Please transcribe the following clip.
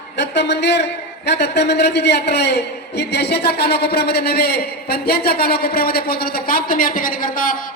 दत्त मंदिर, या दत्त मंदिराची जी यात्रा आहे ही देशाच्या कानाकोपऱ्यामध्ये नव्हे, पंथ्यांच्या कानाकोपऱ्यामध्ये पोहोचण्याचं काम तुम्ही या ठिकाणी करतात.